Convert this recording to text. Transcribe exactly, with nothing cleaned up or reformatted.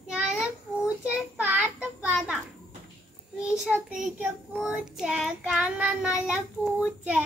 ഞാൻ പൂച്ച പാട്ട് പാടാം. മീശത്തേക്ക് പൂച്ച കാണാൻ നല്ല പൂച്ച.